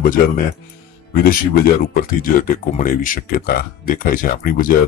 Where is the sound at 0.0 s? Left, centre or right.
Left.